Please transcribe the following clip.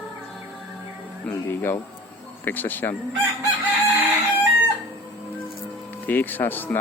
Ligaw. Texas yan. Texas na.